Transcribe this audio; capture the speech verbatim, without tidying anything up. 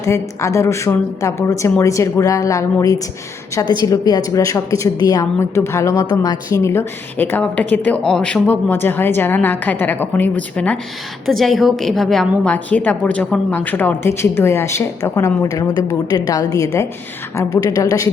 আদা রসুন, তারপর হচ্ছে মরিচের গুঁড়া, লাল মরিচ, সাথে ছিল পেঁয়াজ গুঁড়া, সব কিছু দিয়ে আম্মু একটু ভালো মতো মাখিয়ে নিল। এই কাবাবটা খেতে অসম্ভব মজা হয়, যারা না খায় তারা কখনোই বুঝবে না। তো যাই হোক, এভাবে আম্মু মাখিয়ে তারপর যখন মাংসটা অর্ধেক সিদ্ধ হয়ে আসে তখন আম্মু এটার মধ্যে বুটের ডাল দিয়ে দেয়। আর বুটের ডালটা।